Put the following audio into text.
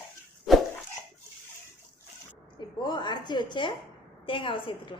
இப்போது அரைச்சி வச்ச தேங்காவை சேர்த்துக்கலாம்.